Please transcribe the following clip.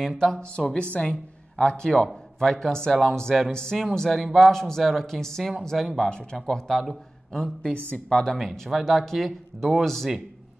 Sobre 100. Aqui, ó, vai cancelar um zero em cima, um zero embaixo, um zero aqui em cima, um zero embaixo. Eu tinha cortado antecipadamente. Vai dar aqui 12.